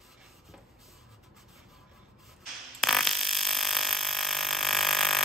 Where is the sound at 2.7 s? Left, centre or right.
Centre.